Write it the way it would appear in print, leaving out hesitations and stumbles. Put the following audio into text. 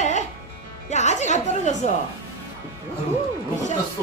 야, 아직 안 떨어졌어. 아유, 못 갔어.